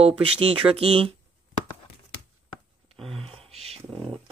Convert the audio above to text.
Prestige rookie. Shoot.